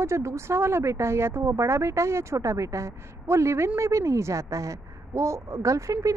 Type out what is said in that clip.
जो दूसरा वाला बेटा है, या तो वो बड़ा बेटा है या छोटा बेटा है, वो लिव इन में भी नहीं जाता है, वो गर्लफ्रेंड भी।